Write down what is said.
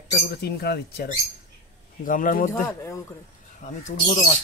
একটা দুটো তিনখানা দিচ্ছে। আর গামলার মধ্যে আমি তুলবো তো মাছ।